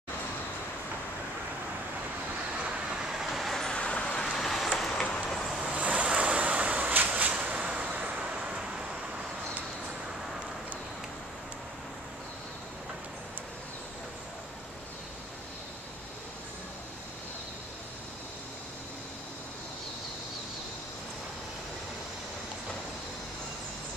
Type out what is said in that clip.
(no speech)